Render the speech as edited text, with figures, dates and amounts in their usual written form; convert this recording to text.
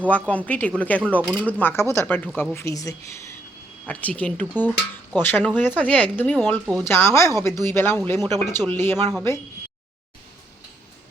ধোয়া কমপ্লিট, এগুলোকে এখন লবণ হলুদ মাখাবো, তারপর ঢোকাবো ফ্রিজে। আর চিকেনটুকু কষানো হয়ে গেছে, আজকে একদমই অল্প, যা হয় হবে, দুই বেলা হলে মোটামুটি চললেই আমার হবে।